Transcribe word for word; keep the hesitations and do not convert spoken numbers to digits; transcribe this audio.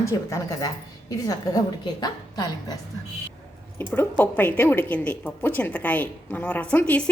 చెబుతాను కదా. ఇది చక్కగా ఉడికాక తాలింపేస్తాను. ఇప్పుడు పప్పు అయితే ఉడికింది. పప్పు చింతకాయ మనం రసం తీసి.